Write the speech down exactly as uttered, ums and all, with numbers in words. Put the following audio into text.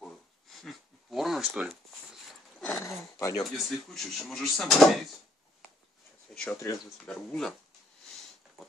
Порно, что ли? Пойдет. Если хочешь, можешь сам проверить. Сейчас я еще отрежу себе арбуза. Вот.